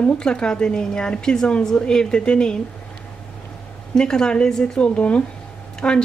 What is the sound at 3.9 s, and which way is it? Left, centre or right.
A woman's voice, centre.